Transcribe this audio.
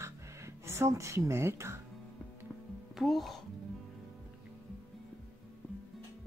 Centimètres pour.